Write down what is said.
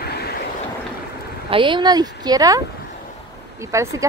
Ahí hay una disquera y parece que